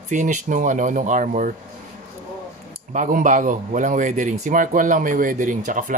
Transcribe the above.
Finish nung armor. Bagong-bago, walang weathering. Si Mark 1 lang may weathering, tsaka flat.